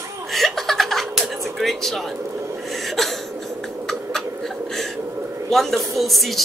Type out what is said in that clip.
That's a great shot. Wonderful CG.